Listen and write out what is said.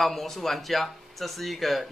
魔术玩家，这是一个。